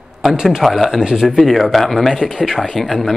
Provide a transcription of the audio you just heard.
I'm Tim Tyler, and this is a video about memetic hitchhiking and